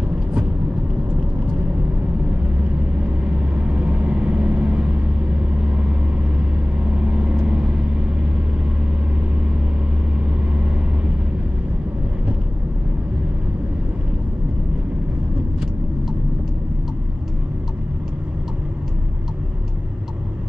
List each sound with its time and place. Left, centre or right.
3.0 s vehicle: right